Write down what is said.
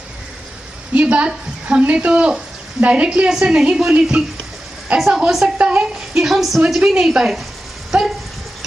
ये बात हमने तो डायरेक्टली ऐसे नहीं बोली थी, ऐसा हो सकता है ये हम सोच भी नहीं पाए थे, पर।